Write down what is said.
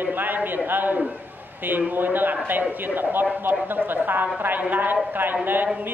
ម៉ែមានឪ។ ទី1នឹងអតិជាតិបុត្រ បុត្រនឹងប្រសើរក្រៃលែងក្រៃលែង។